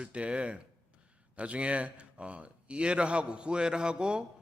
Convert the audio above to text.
때 나중에 이해를 하고 후회를 하고.